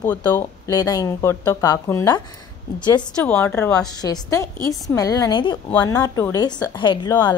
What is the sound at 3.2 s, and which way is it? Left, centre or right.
A woman's voice, centre.